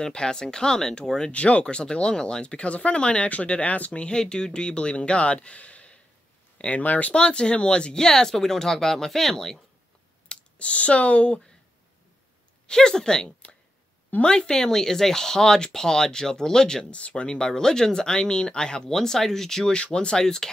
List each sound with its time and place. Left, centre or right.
0.0 s speech: centre
1.3 s speech: left
4.2 s speech: centre; by 7.2 s left
7.2 s speech: left
10.2 s speech: left
12.6 s speech: centre
16.9 s speech: left; by 19.7 s centre
19.7 s speech: left